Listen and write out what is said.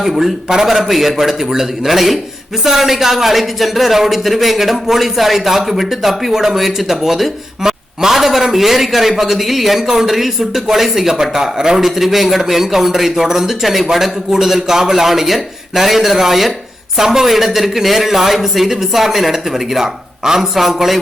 பரபரப்பை ஏற்படுத்தியுள்ளது. இந்த நிலையில் விசாரணைக்காக அழைத்துச் சென்ற ரவுடி திருவேங்கடம் போலீசாரை தாக்கிவிட்டு தப்பி ஓட முயற்சித்த போது மாதவரம் ஏரிக்கரை பகுதியில் என்கவுண்டரில் சுட்டு கொலை செய்யப்பட்டார். ரவுடி திருவேங்கடம் என்கவுண்டரை தொடர்ந்து சென்னை வடக்கு கூடுதல் காவல் ஆணையர் நரேந்திர ராயர் சம்பவ இடத்திற்கு நேரில் ஆய்வு செய்து விசாரணை நடத்தி வருகிறார். ஆம்ஸ்ட்ராங் கொலை